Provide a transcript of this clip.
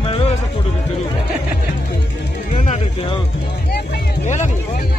Photo खींच।